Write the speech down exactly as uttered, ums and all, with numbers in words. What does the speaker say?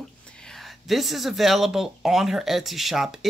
This is available on her Etsy shop.